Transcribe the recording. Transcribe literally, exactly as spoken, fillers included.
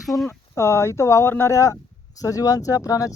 इथून अ, इथं वावरणाऱ्या सजीवांच्या प्राण्याच्या.